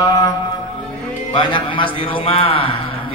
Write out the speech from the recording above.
Banyak emas di rumah.